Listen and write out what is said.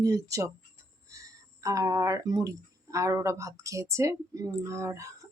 Chop আর মুড়ি, আর ওরা ভাত খেয়েছে। আর।